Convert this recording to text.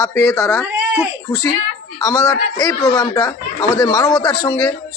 পেয়ে তারা খুব খুশি। আমাদের এই প্রোগ্রামটা আমাদের মানবতার সঙ্গে।